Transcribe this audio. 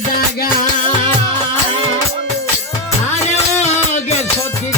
জায়গা। আরে ও গে সতী।